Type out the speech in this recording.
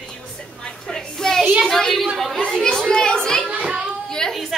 You were sitting like this. Where is he? Miss, where is he? Yeah. He's